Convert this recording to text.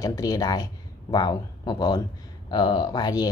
ចន្ទ្រាដែរ។ វ៉ាវបងប្អូន អឺប្រហែលជា